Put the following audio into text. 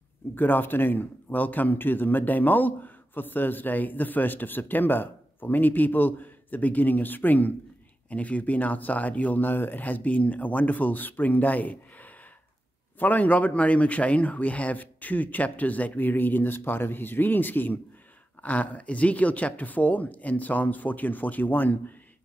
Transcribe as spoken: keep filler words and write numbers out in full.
Good afternoon. Welcome to the Midday Mull for Thursday, the first of September. For many people, the beginning of spring. And if you've been outside, you'll know it has been a wonderful spring day. Following Robert Murray M'Cheyne, we have two chapters that we read in this part of his reading scheme. Uh, Ezekiel chapter four and Psalms forty and forty-one.